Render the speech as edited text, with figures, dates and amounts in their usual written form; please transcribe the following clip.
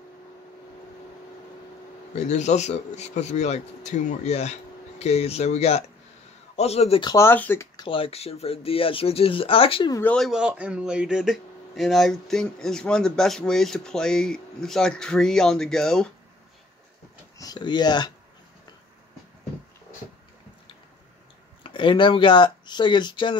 Wait, there's also supposed to be like two more, yeah. Okay, so we got also the Classic Collection for DS, which is actually really well emulated, and I think it's one of the best ways to play Sonic 3 on the go. So yeah. And then we got Sega's Genesis.